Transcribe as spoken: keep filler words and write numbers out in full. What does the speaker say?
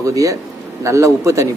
பகுதியை நல்லா உப்பு தண்ணி.